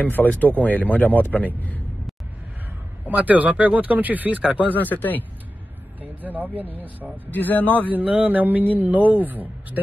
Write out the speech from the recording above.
Fala, estou com ele, mande a moto pra mim. Ô Matheus, uma pergunta que eu não te fiz, cara. Quantos anos você tem? Tenho 19 aninhos só. 19 anos, é um menino novo. Você tem